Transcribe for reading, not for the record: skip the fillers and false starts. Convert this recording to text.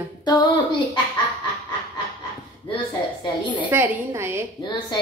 Tome! Dona Celina, é? Serina, é. Dona.